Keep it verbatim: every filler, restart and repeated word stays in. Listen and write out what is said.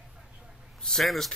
Sanders.